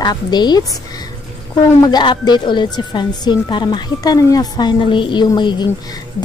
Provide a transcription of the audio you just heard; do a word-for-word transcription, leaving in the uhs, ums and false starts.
Updates kung mag-update ulit si Francine para makita na niya finally yung magiging.